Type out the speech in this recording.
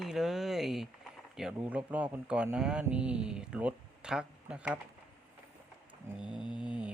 เลย เดี๋ยวดูรอบๆกันก่อนนะ นี่รถทักนะครับ นี่